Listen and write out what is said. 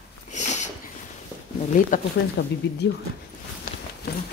Na-late ako, friends, kabibidyo.